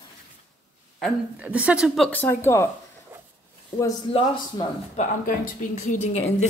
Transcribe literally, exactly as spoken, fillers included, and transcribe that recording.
And the set of books I got was last month, but I'm going to be including it in this.